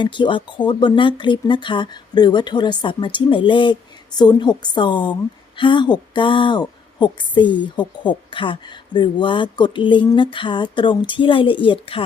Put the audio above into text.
QR code บนหน้าคลิปนะคะ หรือว่าโทรศัพท์มาที่หมายเลข 062 569 6466 ค่ะ หรือว่ากดลิงก์นะคะ ตรงที่รายละเอียดค่ะ